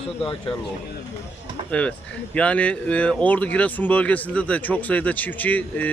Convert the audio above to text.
Daha karlı olur. Evet. Yani Ordu Giresun bölgesinde de çok sayıda çiftçi